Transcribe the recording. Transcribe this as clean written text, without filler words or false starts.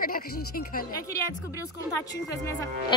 Que a gente encalhar. Eu queria descobrir os contatinhos das minhas.